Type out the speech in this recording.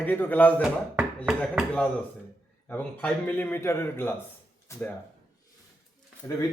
তো গ্লাস দেয় না, এই যে দেখেন গ্লাস আছে এবং 5 মিলিমিটারের গ্লাস দেয়া। এটা।